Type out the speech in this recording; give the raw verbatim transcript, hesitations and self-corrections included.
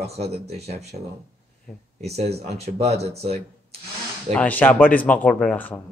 Bracha that they should have shalom. Yeah. He says on Shabbat it's like, like uh, Shabbat is makor beracha.